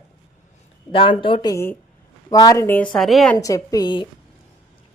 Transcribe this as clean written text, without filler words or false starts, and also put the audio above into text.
దాంతో వారిని సరే అని చెప్పి.